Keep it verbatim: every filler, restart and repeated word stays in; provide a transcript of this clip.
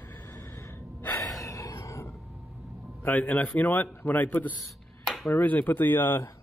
I, and I, you know what? When I put this, when I originally put the uh,